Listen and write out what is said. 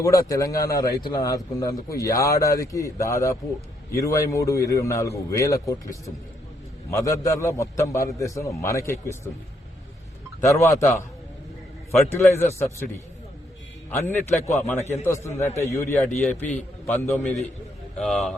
కూడా తెలంగాణ రైతులను ఆదుకున్నందుకు ఏడాదికి దాదాపు 23-24 వేల కోట్లు ఇస్తుంది. మద్దతు ధరలో మొత్తం భారతదేశంలో మనకి ఎక్కువ ఇస్తుంది. తర్వాత ఫర్టిలైజర్ సబ్సిడీ అన్నిట్లో ఎక్కువ. మనకి ఎంత వస్తుందంటే యూరియా డిఏపి 19.